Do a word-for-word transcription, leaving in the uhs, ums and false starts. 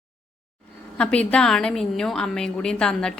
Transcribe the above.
അപ്പോൾ ഇതാണ് മിന്നു അമ്മയും കൂടിയും തന്നിട്ട്.